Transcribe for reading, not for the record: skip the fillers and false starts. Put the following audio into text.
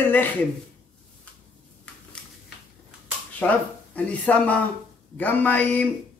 לחם. עכשיו אני שמה גם מים.